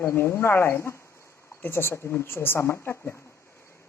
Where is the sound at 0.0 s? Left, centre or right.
Left.